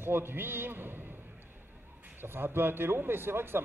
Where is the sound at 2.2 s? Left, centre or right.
Right.